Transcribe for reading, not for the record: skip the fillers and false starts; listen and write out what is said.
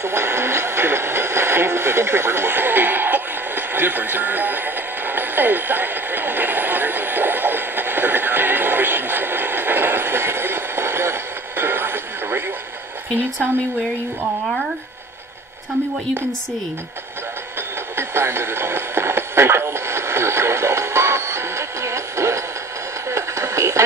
Can you tell me where you are? Tell me what you can see.